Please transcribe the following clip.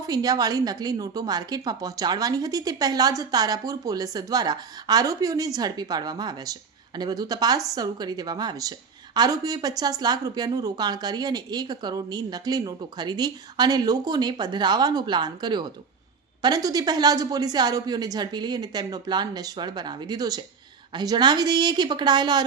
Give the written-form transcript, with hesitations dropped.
ઇન્ડિયાવાળી નકલી નોટો માર્કેટમાં પહોંચાડવાની હતી, તે પહેલા જ તારાપુર પોલીસ દ્વારા આરોપીઓને ઝડપી પાડવામાં આવ્યા છે અને વધુ તપાસ શરૂ કરી દેવામાં આવી છે. આરોપીઓએ 50 લાખ રૂપિયાનું રોકાણ કરી અને 1 કરોડની નકલી નોટો ખરીદી અને લોકોને પધરાવવાનો પ્લાન કર્યો હતો, પરંતુ તે પહેલા જ પોલીસે આરોપીઓને ઝડપી લઈ અને તેમનો પ્લાન નિષ્ફળ બનાવી દીધો છે. અહીં જણાવી દઈએ કે પકડાયેલા